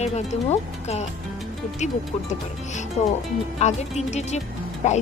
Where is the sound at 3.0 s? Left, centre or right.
Left.